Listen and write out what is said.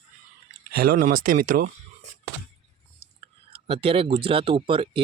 Hello, નમસ્તે મિત્રો. અત્યારે ગુજરાત ઉપર.